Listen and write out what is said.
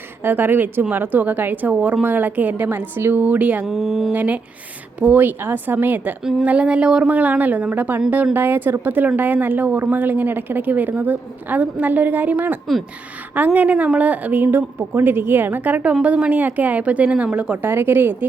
കറി വെച്ചും വറുത്തുമൊക്കെ കഴിച്ച ഓർമ്മകളൊക്കെ എന്റെ മനസ്സിലൂടെ അങ്ങനെ പോയി. ആ സമയത്ത് നല്ല നല്ല ഓർമ്മകളാണല്ലോ നമ്മുടെ പണ്ട് ഉണ്ടായ ചെറുപ്പത്തിലുണ്ടായ നല്ല ഓർമ്മകളിങ്ങനെ ഇടയ്ക്കിടയ്ക്ക് വരുന്നത്, അതും നല്ലൊരു കാര്യമാണ്. അങ്ങനെ നമ്മൾ വീണ്ടും പൊയ്ക്കൊണ്ടിരിക്കുകയാണ്. കറക്റ്റ് 9 മണിയൊക്കെ ആയപ്പോഴത്തേനും നമ്മൾ കൊട്ടാരക്കര എത്തി.